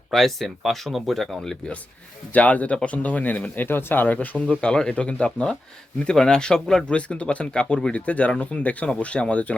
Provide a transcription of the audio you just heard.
Price same 590 টাকা only viewers. যার যেটা পছন্দ হয় নিয়ে নেবেন। এটা হচ্ছে আরও একটা সুন্দর কালার, এটাও কিন্তু আপনারা নিতে পারেন। আর সবগুলো ড্রেস কিন্তু পাচ্ছেন কাপড় বিডিতে। যারা নতুন দেখছেন অবশ্যই আমাদের চ্যানেল।